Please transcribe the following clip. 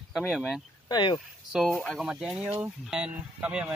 Come here, man. Hey, you. So I got my Daniel and come here, man.